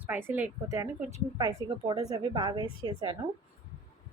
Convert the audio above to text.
Spicy లేకపోతే అని కొంచెం స్పైసీగా పౌడర్స్ అవి బాగా వేసి చేశాను.